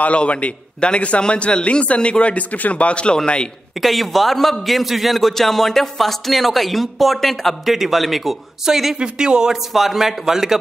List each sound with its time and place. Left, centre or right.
0.0 s a man's voice: left
3.8 s a man's voice: centre
9.0 s speech: right
9.7 s a man's voice: centre